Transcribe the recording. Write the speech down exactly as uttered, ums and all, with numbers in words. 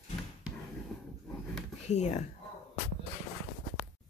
here.